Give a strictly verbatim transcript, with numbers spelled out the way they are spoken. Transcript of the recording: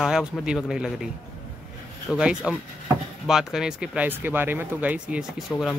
है, उसमें दीमक नहीं लग रही। तो गाइस अब बात करें इसके प्राइस के बारे में, तो गाइस ये इसकी सौ ग्राम।